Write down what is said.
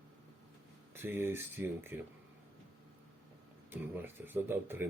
цієї стінки. Бачите, задав три.